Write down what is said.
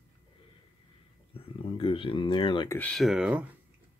And one goes in there like so.